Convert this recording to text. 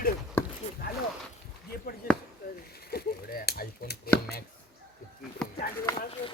iPhone Pro Max 15 Pro.